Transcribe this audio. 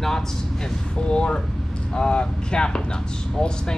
Nuts and 4 cap nuts, all stainless.